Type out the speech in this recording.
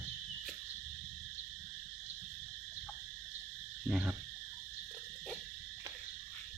เนี่ยครับ